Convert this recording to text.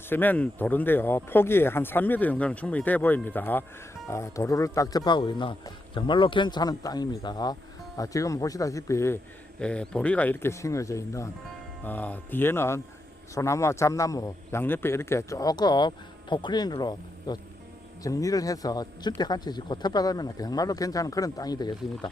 세면 도로인데요. 폭이 한 3m 정도는 충분히 돼 보입니다. 도로를 딱 접하고 있는 정말로 괜찮은 땅입니다. 지금 보시다시피 보리가 이렇게 심어져 있는 뒤에는 소나무와 잡나무 양옆에 이렇게 조금 포크레인으로 정리를 해서 주택 한 채 짓고 텃밭하면 정말로 괜찮은 그런 땅이 되겠습니다.